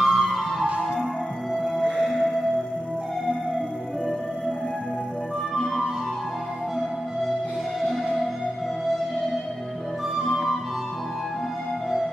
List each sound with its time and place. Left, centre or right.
0.0 s music: centre
1.9 s music: centre
5.5 s music: centre
7.9 s music: centre
10.2 s music: centre